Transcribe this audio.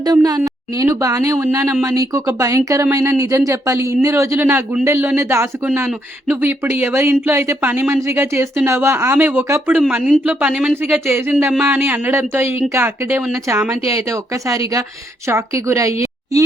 నాన్న. నేను బానే ఉన్నానమ్మా. నీకు ఒక భయంకరమైన నిజం చెప్పాలి. ఇన్ని రోజులు నా గుండెల్లోనే దాచుకున్నాను. నువ్వు ఇప్పుడు ఎవరింట్లో అయితే పని మనిషిగా చేస్తున్నావో ఆమె ఒకప్పుడు మన ఇంట్లో పని మనిషిగా చేసిందమ్మా అని అనడంతో ఇంకా అక్కడే ఉన్న చామంతి అయితే ఒక్కసారిగా షాక్కి గురయ్యి. ఈ